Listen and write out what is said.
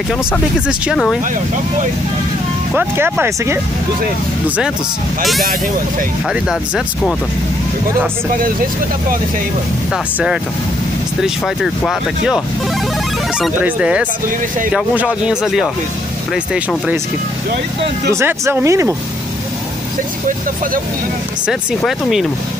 Aqui eu não sabia que existia não, hein? Aí, ó, já foi. Quanto que é, pai, esse aqui? 200. 200? Raridade, hein, mano, isso aí. Raridade, 200 conto. Quando eu fui pagar 250 pau nesse aí, mano. Tá certo. Street Fighter 4 aqui, ó. Versão 3DS. Tem alguns joguinhos ali, ó. PlayStation 3 aqui. 200 é o mínimo? 150 dá pra fazer o mínimo. 150 o mínimo.